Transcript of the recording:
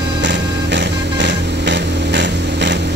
(no speech)